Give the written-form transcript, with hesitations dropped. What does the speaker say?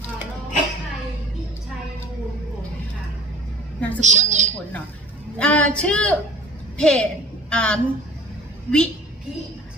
น้องชัยพิชัยมูลผลค่ะ นามสกุลมูลผลเหรอ ชื่อเพจ วิ พิ